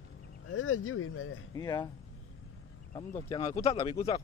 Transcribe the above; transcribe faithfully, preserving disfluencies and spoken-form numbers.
呢個妖園嚟嘅。 Iya. 咁都正啊，古早內面古早。